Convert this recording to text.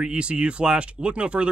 ECU flashed, look no further.